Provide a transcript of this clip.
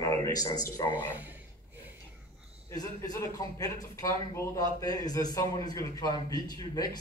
Not it makes sense to film on it. Is it a competitive climbing world out there? Is there someone who's going to try and beat you next?